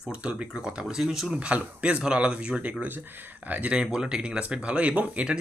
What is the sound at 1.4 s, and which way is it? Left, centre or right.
Speech, centre.